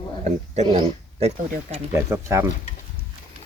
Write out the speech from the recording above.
อันตั้งนั้นตั้ง ตัวเดียวกัน 8 กับ 3